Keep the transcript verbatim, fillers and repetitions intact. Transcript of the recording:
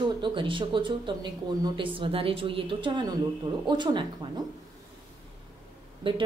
તો કરી શકો છો. તમને કોર્નનો ટેસ્ટ વધારે જોઈએ તો ચણાનો લોટ થોડો ઓછો નાખવાનો. બેટર.